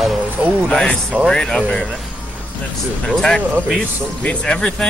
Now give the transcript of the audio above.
Oh, nice, great up air. That attack beats everything.